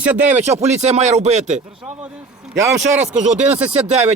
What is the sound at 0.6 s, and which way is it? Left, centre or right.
Speech, right.